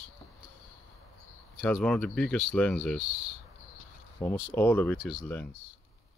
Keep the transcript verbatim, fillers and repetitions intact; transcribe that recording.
It has one of the biggest lenses. Almost all of it is lens.